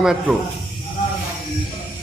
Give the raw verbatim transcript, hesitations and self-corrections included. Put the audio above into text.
Metro.